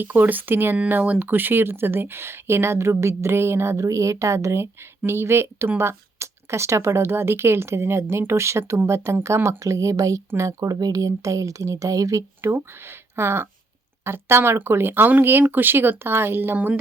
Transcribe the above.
ಓಡಿಸ್ತೀನಿ ಅನ್ನೋ ಒಂದು ಖುಷಿ ಇರ್ತದೆ. ಏನಾದರೂ ಬಿದ್ದರೆ, ಏನಾದರೂ ಏಟಾದರೆ ನೀವೇ ತುಂಬ ಕಷ್ಟಪಡೋದು. ಅದಕ್ಕೆ ಹೇಳ್ತಿದ್ದೀನಿ, 18 ವರ್ಷ ತುಂಬ ತನಕ ಮಕ್ಕಳಿಗೆ ಬೈಕನ್ನ ಕೊಡಬೇಡಿ ಅಂತ ಹೇಳ್ತೀನಿ. ದಯವಿಟ್ಟು ಅರ್ಥ ಮಾಡ್ಕೊಳ್ಳಿ. ಅವ್ನಿಗೇನು ಖುಷಿ ಗೊತ್ತಾ, ಇಲ್ಲಿ ನಮ್ಮ ಮುಂದೆ.